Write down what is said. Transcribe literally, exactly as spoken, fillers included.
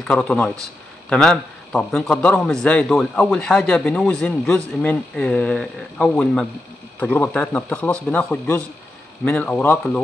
Carotenoids، تمام. طب بنقدرهم إزاي دول؟ أول حاجة بنوزن جزء من آه، أول ما التجربة بتاعتنا بتخلص بناخد جزء من الأوراق اللي.